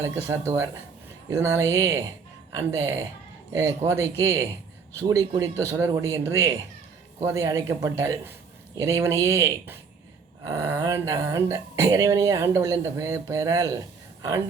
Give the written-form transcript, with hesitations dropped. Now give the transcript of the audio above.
சாத்துவார். இதனாலேயே அந்த கோதைக்கு சூடி குடித்த சுடர்கொடி என்று கோதை அழைக்கப்பட்டாள். இறைவனையே ஆண்டவள் என்ற பெயரால்.